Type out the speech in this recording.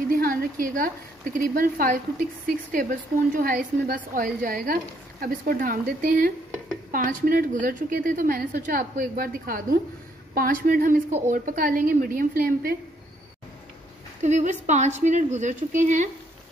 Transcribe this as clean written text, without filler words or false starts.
ध्यान रखिएगा, तकरीबन 5 to 6 tablespoon जो है इसमें बस ऑयल जाएगा। अब इसको ढाँप देते हैं। 5 मिनट गुजर चुके थे तो मैंने सोचा आपको एक बार दिखा दूं। 5 मिनट हम इसको और पका लेंगे मीडियम फ्लेम पे। तो व्यूअर्स 5 मिनट गुजर चुके हैं।